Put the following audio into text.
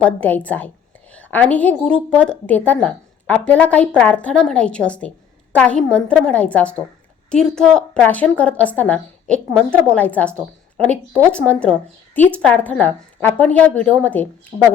द्यायचं आहे. आणि हे गुरुपद देताना आपल्याला काही प्रार्थना म्हणायची असते, काही मंत्र म्हणायचा असतो. तीर्थ प्राशन करत असताना एक मंत्र बोलायचा असतो आणि तोच मंत्र, तीच प्रार्थना आपण या व्हिडिओमध्ये बघ.